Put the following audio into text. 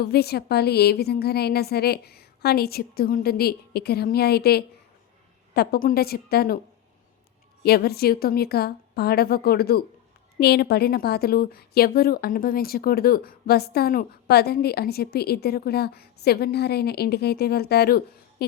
నువ్వే చెప్పాలి ఏ విధంగానైనా సరే అని చెప్తూ ఉంటుంది. ఇక రమ్య అయితే తప్పకుండా చెప్తాను, ఎవరి జీవితం ఇక పాడవ్వకూడదు, నేను పడిన బాధలు ఎవ్వరూ అనుభవించకూడదు, వస్తాను పదండి అని చెప్పి ఇద్దరు కూడా శివనారాయణ ఇంటికైతే వెళ్తారు.